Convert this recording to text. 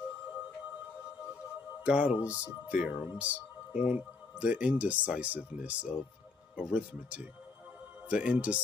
Gödel's theorems on the indecisiveness of arithmetic. The